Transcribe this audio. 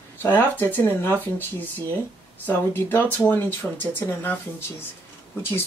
So I have 13.5 inches here. So I will deduct 1 inch from 13.5 inches, which is